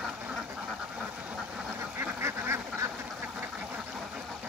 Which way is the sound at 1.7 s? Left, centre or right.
Right.